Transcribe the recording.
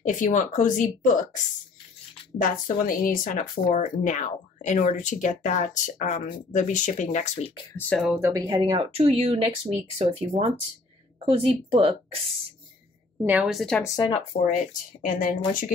If you want CozyBooks, that's the one that you need to sign up for now in order to get that. They'll be shipping next week. So they'll be heading out to you next week. So if you want CozyBooks, now is the time to sign up for it. And then once you get